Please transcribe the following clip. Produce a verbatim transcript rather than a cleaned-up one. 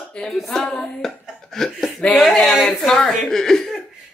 Empire. Laying down that car.